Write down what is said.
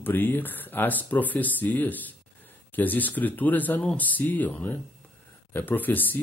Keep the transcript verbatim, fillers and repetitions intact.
Cumprir as profecias que as Escrituras anunciam, né? É profecia.